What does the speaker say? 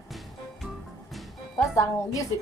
ถ้าสั่ง 20